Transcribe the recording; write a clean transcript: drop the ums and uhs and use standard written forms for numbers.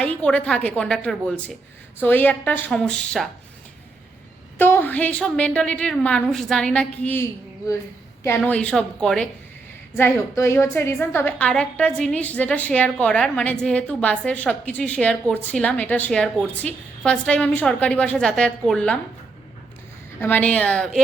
করে থাকে কন্ডাক্টর বলছে। সো এই একটা সমস্যা। তো এইসব মেন্টালিটির মানুষ জানি না কি কেন এইসব করে। যাই হোক, তো এই হচ্ছে রিজন। তবে আর একটা জিনিস যেটা শেয়ার করার, মানে যেহেতু বাসের সব কিছুই শেয়ার করছিলাম, এটা শেয়ার করছি। ফার্স্ট টাইম আমি সরকারি বাসে যাতায়াত করলাম, মানে।